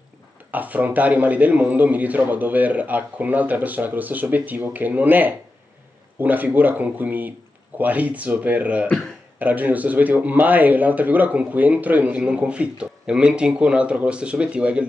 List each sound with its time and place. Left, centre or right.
0.5 s speech: right